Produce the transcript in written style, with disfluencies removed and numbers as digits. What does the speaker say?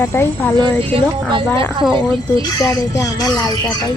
চাটাই ভালো হয়েছিল। আবার ও দুধ চা রেখে আমার লাল চাটাই।